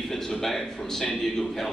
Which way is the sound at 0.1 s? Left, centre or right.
Centre.